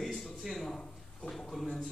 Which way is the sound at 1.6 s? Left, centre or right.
Centre.